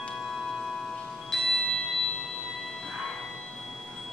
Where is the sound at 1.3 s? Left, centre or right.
Centre.